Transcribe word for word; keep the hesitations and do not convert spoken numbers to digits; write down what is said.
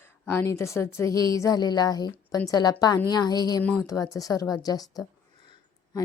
आणि तसंच हेही झालेलं आहे. पण चला, पाणी आहे हे महत्त्वाचं सर्वात जास्त.